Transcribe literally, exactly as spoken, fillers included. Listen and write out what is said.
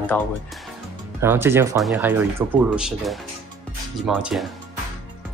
到位。然后这间房间还有一个步入式的衣帽间。